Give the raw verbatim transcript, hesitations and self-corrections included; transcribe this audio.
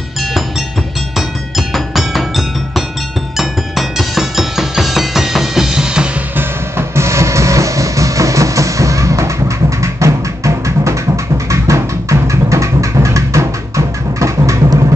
(no speech)